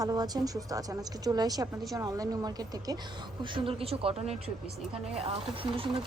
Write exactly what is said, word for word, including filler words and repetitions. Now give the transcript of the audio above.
ভালো আছেন, সুস্থ আছেন। আজকে চলে আসি আপনাদের জন্য online new market থেকে খুব সুন্দর কিছু কটনের থ্রি পিস। এখানে খুব সুন্দর সুন্দর।